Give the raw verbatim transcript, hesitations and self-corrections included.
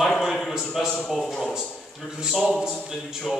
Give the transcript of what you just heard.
My point of view, it's the best of both worlds. Your consultant that you chose.